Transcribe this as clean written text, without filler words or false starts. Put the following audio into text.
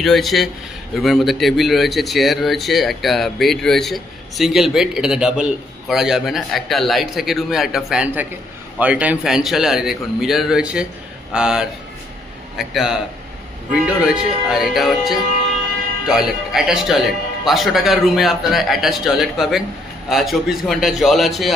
রয়েছে রুমের মধ্যে, টেবিল রয়েছে, চেয়ার রয়েছে, একটা বেড রয়েছে, সিঙ্গেল বেড, এটাতে ডাবল করা যাবে না। একটা লাইট থাকে রুমে আর একটা ফ্যান থাকে, all time fan চলে। আর দেখুন মিরর রয়েছে আর একটা উইন্ডো রয়েছে। আর এটা হচ্ছে toilet, attach toilet. 500 টাকার রুমে আপনারা অ্যাটাচ টয়লেট পাবেন। 24 ঘন্টা জল আছে।